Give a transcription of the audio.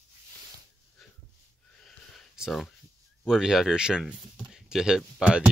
So whatever you have here shouldn't get hit by the